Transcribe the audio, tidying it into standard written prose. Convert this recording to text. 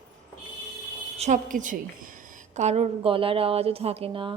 সব কিছুই। কারোর গলার আওয়াজও থাকে না।